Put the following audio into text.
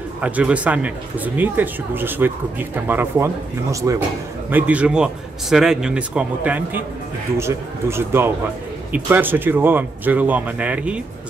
Адже ви самі розумієте, що дуже швидко бігти марафон неможливо. Ми біжимо в середньо-низькому темпі і дуже-дуже довго. І першочерговим джерелом енергії